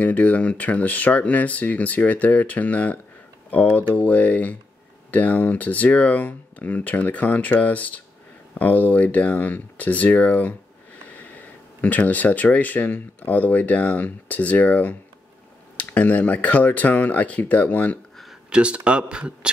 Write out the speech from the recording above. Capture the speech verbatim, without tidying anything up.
Gonna do is I'm gonna turn the sharpness, so you can see right there, turn that all the way down to zero. I'm gonna turn the contrast all the way down to zero. And turn the saturation all the way down to zero. And then my color tone, I keep that one just up to